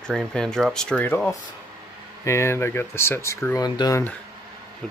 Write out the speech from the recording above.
Drain pan dropped straight off, and I got the set screw undone. So